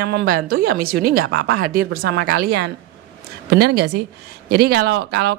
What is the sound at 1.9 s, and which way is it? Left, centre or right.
A woman's voice, right.